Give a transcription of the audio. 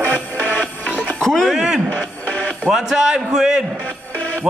Queen! One time, Queen!